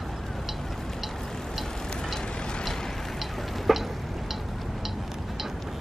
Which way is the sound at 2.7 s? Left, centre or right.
Centre.